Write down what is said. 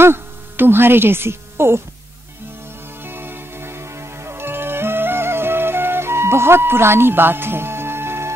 तुम्हारे जैसी। ओह। बहुत पुरानी बात है।